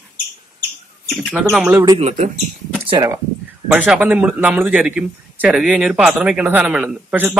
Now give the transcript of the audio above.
എന്നിട്ട് നമ്മൾ ഇവിടെ ഇരുന്നിട്ട് ചിരവ. പക്ഷെ അപ്പൊ നമ്മൾ വിചാരിക്കും ചിരവ് കഴിഞ്ഞ ഒരു പാത്രം വെക്കേണ്ട സാധനം വേണമെന്ന്. പക്ഷെ.